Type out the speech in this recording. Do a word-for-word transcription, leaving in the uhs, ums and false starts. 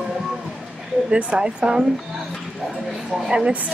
This iPhone and this.